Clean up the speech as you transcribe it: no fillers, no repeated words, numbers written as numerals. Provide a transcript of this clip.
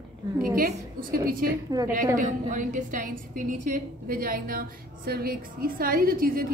ठीक है, उसके पीछे रेक्टम और इंटेस्टाइन्स, फिर नीचे वेजाइना, सर्विक्स, ये सारी जो चीज़ें थी।